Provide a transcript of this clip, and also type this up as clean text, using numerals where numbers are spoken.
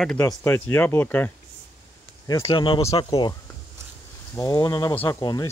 Как достать яблоко, если оно высоко? Вон оно высоко. Ну,